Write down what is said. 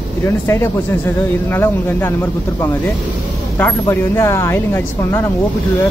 இது வந்து ஸ்ட்ரைட்டாக பொசிஷன்ஸ் இதனால உங்களுக்கு வந்து அந்த மாதிரி கொடுத்துருப்பாங்க. அது த்ராட்டில் பாடி வந்து ஐலிங் அட்ஜஸ்ட் பண்ணால் நம்ம OP2